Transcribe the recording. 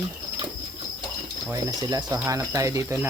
Okay na sila. So hanap tayo dito na.